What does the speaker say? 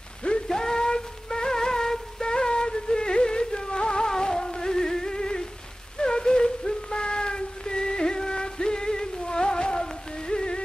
Tükenmez derdi hicranı, ne bitmez mihnetin vardı.